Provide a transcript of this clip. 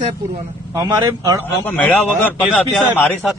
સાહેબ પૂરવાના. અમારે પણ મળ્યા વગર તમે અત્યારે મારી સાથે.